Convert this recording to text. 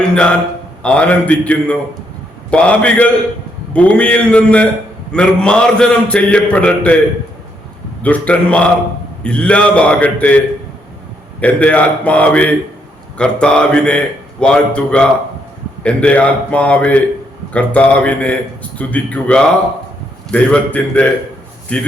ഞാൻ ആനന്ദിക്കുന്നു. പാപികൾ ഭൂമിയിൽ നിന്ന് നിർമാർജനം ചെയ്യപ്പെടട്ടെ, ദുഷ്ടന്മാർ ഇല്ലാതാകട്ടെ. എന്റെ ആത്മാവേ, കർത്താവിനെ വാഴ്ത്തുക. എന്റെ ആത്മാവേ, കർത്താവിനെ സ്തുതിക്കുക. ദൈവത്തിന്റെ തിരു.